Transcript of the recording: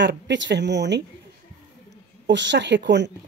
ربي تفهموني والشرح يكون.